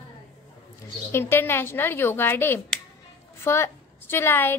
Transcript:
International Yoga Day. 1st July.